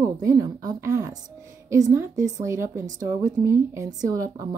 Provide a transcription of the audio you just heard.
Venom of asp. Is not this laid up in store with me and sealed up among